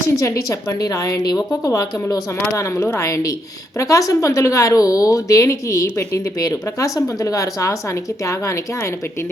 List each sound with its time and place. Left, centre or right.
0.2 s a woman's voice: left